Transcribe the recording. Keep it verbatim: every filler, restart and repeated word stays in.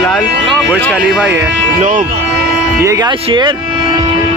लाल बुर्ज खलीफा ये ग्लोब, ये क्या है शेर।